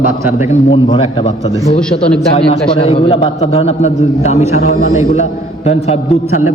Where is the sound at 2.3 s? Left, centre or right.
Left.